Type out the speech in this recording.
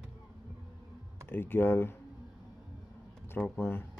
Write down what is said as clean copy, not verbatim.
égale 3.